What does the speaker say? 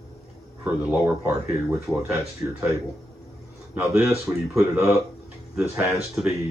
for the lower part here, which will attach to your table. Now this, when you put it up, this has to be